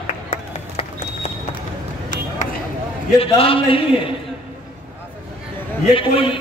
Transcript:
ये दान नहीं है, ये कोई।